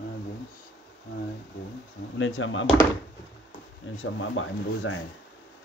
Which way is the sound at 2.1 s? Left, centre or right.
Left.